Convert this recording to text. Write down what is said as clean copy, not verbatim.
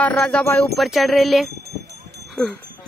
और राजा भाई ऊपर चढ़ रहे ले।